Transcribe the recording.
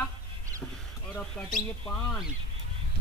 और अब काटेंगे पान।